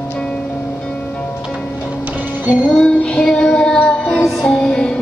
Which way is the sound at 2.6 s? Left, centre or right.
Centre.